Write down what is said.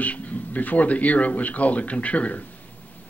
Before the era, it was called a Contributor.